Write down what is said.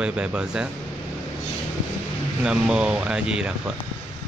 Quay về bờ giác. Nam mô A Di Đà Phật.